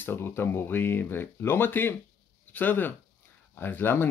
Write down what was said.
הסתדרות המורים, ולא מתאים, בסדר. אז למה